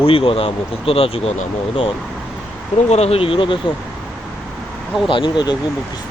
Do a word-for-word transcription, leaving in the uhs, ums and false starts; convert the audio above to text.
보이거나 뭐 북돋아 주거나 뭐 이런 그런 거라서 이제 유럽에서 하고 다닌 거죠. 그거 뭐.